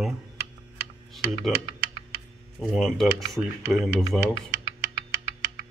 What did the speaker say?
See that? We want that free play in the valve.